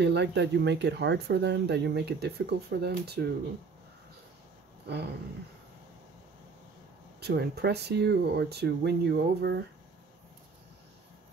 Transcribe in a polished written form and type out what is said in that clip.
They like that you make it hard for them, that you make it difficult for them to impress you or to win you over.